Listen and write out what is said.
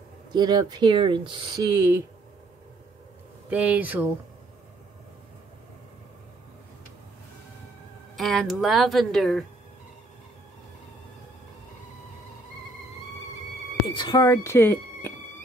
Get up here and see basil and lavender. It's hard to